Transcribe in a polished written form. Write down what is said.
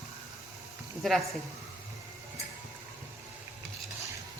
जरासे.